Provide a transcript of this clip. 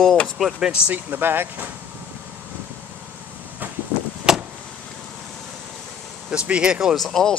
Full split bench seat in the back. This vehicle is all